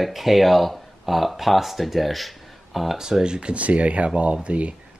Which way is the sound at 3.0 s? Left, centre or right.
Centre.